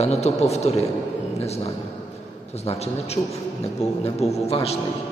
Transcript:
Ну то повтори, не знаю. То значить не чув, не був уважний.